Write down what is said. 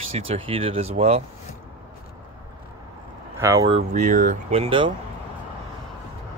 Seats are heated as well. Power rear window.